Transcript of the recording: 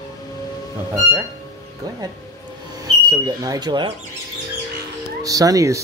Jump out there. Go ahead. So we got Nigel out. Sunny is